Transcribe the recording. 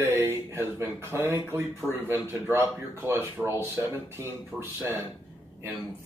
Day has been clinically proven to drop your cholesterol 17% in